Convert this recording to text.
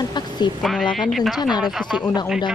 Aksi penolakan rencana revisi Undang-Undang.